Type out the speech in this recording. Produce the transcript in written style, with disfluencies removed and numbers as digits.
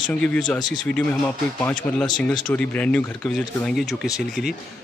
के व्यूज़, आज की इस वीडियो में हम आपको एक 5 मरला single storey brand new घर का विजिट करवाएंगे जो कि सेल के लिए।